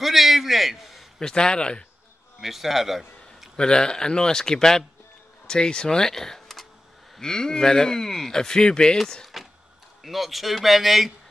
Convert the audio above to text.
Good evening. Mr. Haddo. Mr. Haddo. With a nice kebab tea tonight. We've had a few beers. Not too many.